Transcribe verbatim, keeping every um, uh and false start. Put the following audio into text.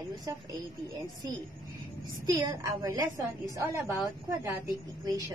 Values of A, B, and C. Still, our lesson is all about quadratic equation.